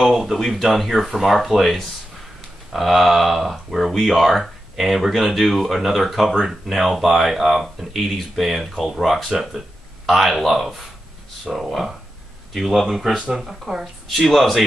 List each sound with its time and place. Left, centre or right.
0.2 s speech: centre
14.0 s speech: centre